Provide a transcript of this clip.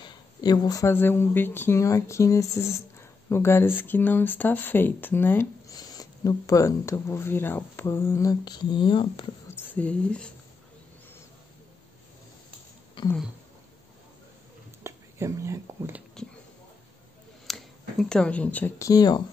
Eu vou fazer um biquinho aqui nesses lugares que não está feito, né? No pano. Então, eu vou virar o pano aqui, ó, pra vocês. Deixa eu pegar minha agulha aqui. Então, gente, aqui, ó.